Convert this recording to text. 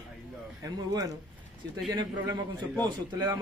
Es muy bueno. Si usted tiene problemas con su esposo, usted le da.